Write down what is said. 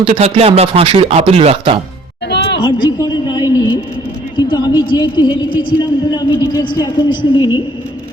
থাকলে আমরা ফাঁসির আপিল রাখতাম। আরজি করের রায় নিয়ে, কিন্তু আমি যেহেতু হেলিতে ছিলাম বলে আমি ডিটেলসটা এখনো শুনিনি।